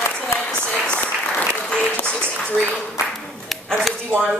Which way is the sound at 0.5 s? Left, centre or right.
Left.